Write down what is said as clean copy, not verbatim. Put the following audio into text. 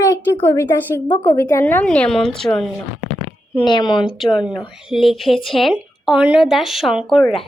একটি কবিতা শিখব। কবিতার নাম নেমন্ত্রণ। নেমন্ত্রণ লিখেছেন অন্নদাশঙ্কর রায়।